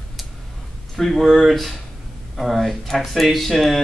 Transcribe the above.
Three words. All right, taxation.